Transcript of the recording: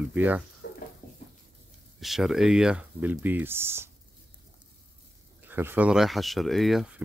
البيع الشرقية بلبيس. الخرفان رايحة الشرقية في.